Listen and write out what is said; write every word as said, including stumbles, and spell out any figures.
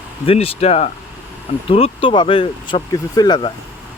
জিনিসটা দূরত্বভাবে সব কিছু চলে যায়।